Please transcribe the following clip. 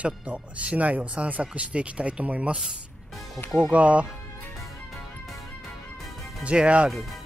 ちょっと市内を散策していきたいと思います。ここが JR。